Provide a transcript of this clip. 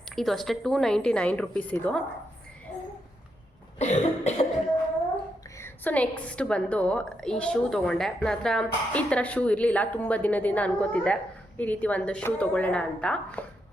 ಇದು ಅಷ್ಟೇ, 299 ರುಪೀಸ್ ಇದು. ಸೊ ನೆಕ್ಸ್ಟ್ ಬಂದು ಈ ಶೂ ತೊಗೊಂಡೆ. ನನ್ನ ಹತ್ರ ಈ ಥರ ಶೂ ಇರಲಿಲ್ಲ. ತುಂಬ ದಿನದಿಂದ ಅನ್ಕೋತಿದ್ದೆ ಈ ರೀತಿ ಒಂದು ಶೂ ತೊಗೊಳ್ಳೋಣ ಅಂತ.